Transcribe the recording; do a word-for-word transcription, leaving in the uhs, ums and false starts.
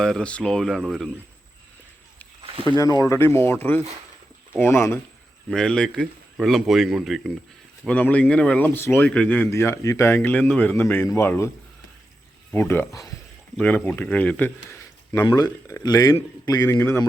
വളരെ സ്ലോവിലാണ് വരുന്നത്. ഇപ്പം ഞാൻ ഓൾറെഡി മോട്ടർ ഓണാണ്, മേളിലേക്ക് വെള്ളം പോയിക്കൊണ്ടിരിക്കുന്നുണ്ട്. അപ്പോൾ നമ്മൾ ഇങ്ങനെ വെള്ളം സ്ലോ ആയി കഴിഞ്ഞാൽ എന്ത് ചെയ്യുക? ഈ ടാങ്കിൽ നിന്ന് വരുന്ന മെയിൻ വാൾവ് പൂട്ടുക. ഇതിങ്ങനെ പൂട്ടി കഴിഞ്ഞിട്ട് നമ്മൾ ലൈൻ ക്ലീനിങ്ങിന് നമ്മൾ.